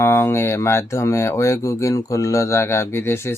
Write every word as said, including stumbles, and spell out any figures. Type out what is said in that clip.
এ মাধ্যমে ওয়েগুগিন খুল্লজাগা বিদেশি।